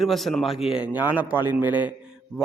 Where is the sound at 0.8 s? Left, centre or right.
Centre.